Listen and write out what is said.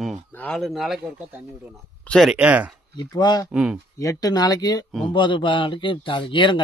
4 நாளைக்கு ஒருக்கா தண்ணி விடணும். சரி. இப்போ 8 நாளைக்கு 9 நாளைக்கு ஈரம்.